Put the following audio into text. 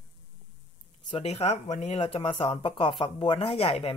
สวัสดีครับ วันนี้เราจะมาสอนประกอบฝักบัวหน้าใหญ่แบบ